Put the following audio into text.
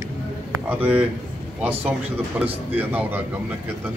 ಆದರೆ ವಾಸ್ತವಾಂಶದ ಪರಿಸ್ಥಿತಿಯನ್ನು ಅವರ ಗಮನಕ್ಕೆ ತಂದು.